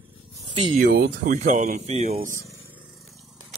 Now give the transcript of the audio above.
Field. We call them fields.